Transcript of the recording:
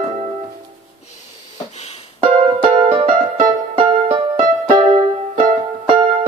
(no speech)